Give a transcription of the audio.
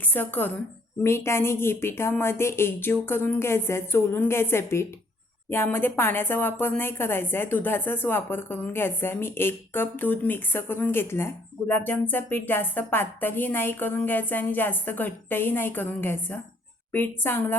Mix करून मीठ आणि घी पिठामध्ये एकजीव करून घ्यायचं आहे, चोलून घ्यायचं आहे पीठ. यामध्ये पाण्याचा वापर नाही करायचा आहे, दुधाचाच वापर करून घ्यायचा आहे. मी 1 कप दूध मिक्स करून घेतलं आहे. गुलाबजामचं पीठ जास्त पातळही नाही करून घ्यायचं आणि जास्त घट्टही नाही करून घ्यायचं. पीठ चांगला.